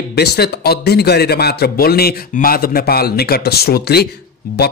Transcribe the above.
विस्तृत अध्ययन गरेर मात्र बोल्ने माधव नेपाल निकट स्रोतले।